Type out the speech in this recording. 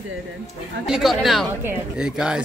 You got now? Okay. Hey guys.